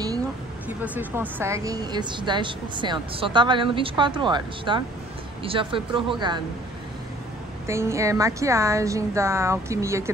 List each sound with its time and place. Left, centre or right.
0.8 s a woman's voice: centre
7.6 s a woman's voice: centre